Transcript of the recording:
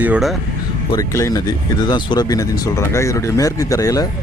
ஒரு கிளை நதி. இதுதான் சுரபி நதின்னு சொல்கிறாங்க. இதனுடைய மேற்கு கரையில்